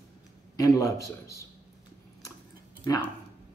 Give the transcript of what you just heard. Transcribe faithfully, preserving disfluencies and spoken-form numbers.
and loves us. Now,